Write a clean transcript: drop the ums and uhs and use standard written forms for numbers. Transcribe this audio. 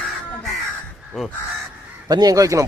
தண்ணி எங்கே வைக்கணும்?